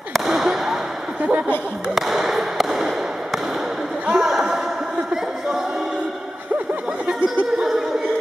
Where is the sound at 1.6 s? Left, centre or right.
Centre.